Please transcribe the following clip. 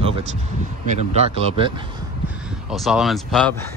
COVID's made them dark a little bit. O'Sullivan's Pub.